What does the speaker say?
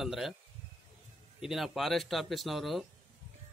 ಅಂದರೆ ಈ ದಿನ ಫಾರೆಸ್ಟ್ ಆಫೀಸ್ನವರು.